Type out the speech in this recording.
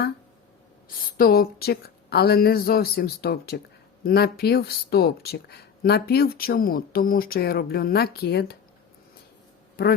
Стовпчик, але не зовсім стовпчик, напівстовпчик. Напів чому? Тому що я роблю накид.